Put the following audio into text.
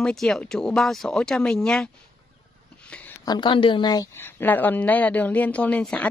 Triệu chủ bao sổ cho mình nha. Còn con đường này là, còn đây là đường liên thôn liên xã.